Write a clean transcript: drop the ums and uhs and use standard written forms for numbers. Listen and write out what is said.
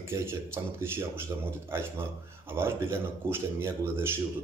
Keqe, sa më të këqija kushtet e motit, aq më avash, bile në kushte mjegulle dhe shiu të.